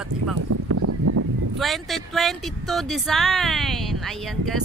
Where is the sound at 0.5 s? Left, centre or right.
Right.